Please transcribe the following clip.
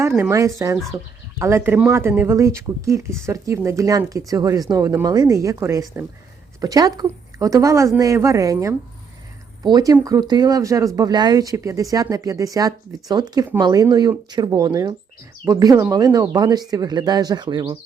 Немає сенсу, але тримати невеличку кількість сортів на ділянці цього різновиду малини є корисним. Спочатку готувала з неї варення, потім крутила, вже розбавляючи 50 на 50% малиною червоною, бо біла малина у баночці виглядає жахливо.